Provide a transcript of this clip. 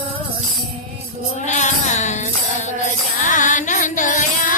Gunvant Gajanand.